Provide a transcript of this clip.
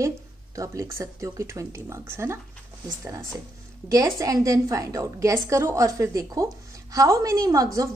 तो आप लिख सकते हो कि 20 मग्स, है ना, इस तरह से। Guess and then find out, guess करो और फिर देखो। How many mugs of